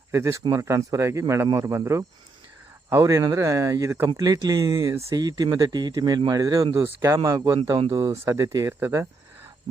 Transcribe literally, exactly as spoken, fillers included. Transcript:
Ritesh Kumar transfer ಆಗಿ madam ಅವ್ರು ಬಂದರು. ಅವ್ರು ಏನಂದ್ರೆ, ಇದು completely C E T ಮತ್ತು T E T ಮೇಲೆ ಮಾಡಿದರೆ ಒಂದು ಸ್ಕ್ಯಾಮ್ ಆಗುವಂಥ ಒಂದು ಸಾಧ್ಯತೆ ಇರ್ತದೆ.